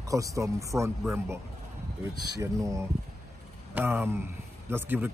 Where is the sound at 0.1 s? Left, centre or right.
Centre.